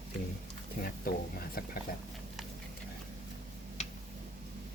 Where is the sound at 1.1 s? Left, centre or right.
Left.